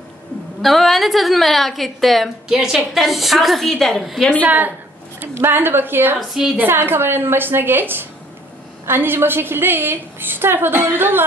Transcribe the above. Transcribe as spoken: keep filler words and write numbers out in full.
Ama ben de tadını merak ettim. Gerçekten tavsiye ederim. Yemin Sen, ederim. Ben de bakayım. Tavsiye ederim. Sen kameranın başına geç. Anneciğim o şekilde iyi. Şu tarafa doğru dolan.